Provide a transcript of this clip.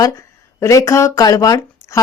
ರೇಖಾ ಕಾಳ್ವಾಡ್.